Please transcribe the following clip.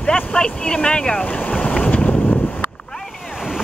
Best place to eat a mango. Right here.